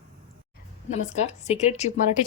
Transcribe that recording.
नमस्कार, secret chip Marathi.